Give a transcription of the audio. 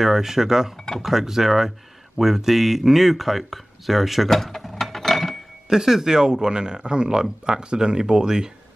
Zero Sugar or Coke Zero with the new Coke Zero Sugar. This is the old one, isn't it? I haven't like accidentally bought the